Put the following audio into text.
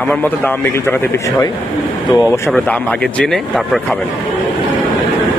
আমার মতে দাম এগুলো জায়গাতে বেশি হয়, তো অবশ্যই আপনার দাম আগে জেনে তারপর খাবেন।